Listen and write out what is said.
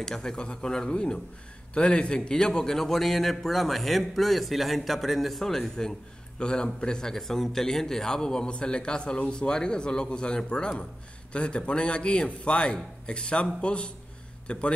Hay que hacer cosas con Arduino. Entonces le dicen que yo, ¿por qué no ponéis en el programa ejemplos y así la gente aprende sola? Le dicen los de la empresa que son inteligentes, ah, pues vamos a hacerle caso a los usuarios que son los que usan el programa. Entonces te ponen aquí en File, Examples, te ponen